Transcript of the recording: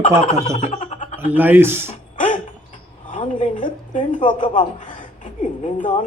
பார்க்கறதுக்கு லைஸ். ஆன்லைன்ல பெண் பார்க்கவா? இன்னும் இந்த.